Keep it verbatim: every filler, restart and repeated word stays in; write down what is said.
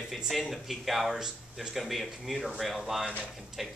If it's in the peak hours, there's gonna be a commuter rail line that can take